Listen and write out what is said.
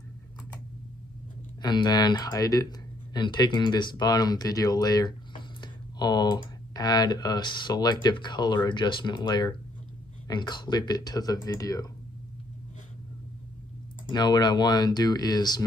And then hide it. And taking this bottom video layer, I'll add a selective color adjustment layer and clip it to the video. Now what I want to do is